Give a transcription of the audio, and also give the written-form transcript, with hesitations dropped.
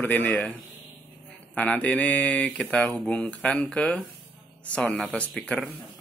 Seperti ini ya. Nah, nanti ini kita hubungkan ke sound atau speaker.